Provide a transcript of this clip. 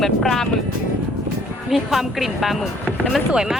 มือนปลาหมึก มีความกลิ่นปลาหมึกแต่มันสวยมาก